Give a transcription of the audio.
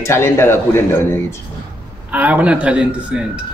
Talenta kakhulu endaweni yakithi. Akuna talent sent.